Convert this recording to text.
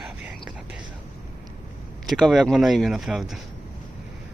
Piękna pyza. Ciekawe, jak ma na imię naprawdę.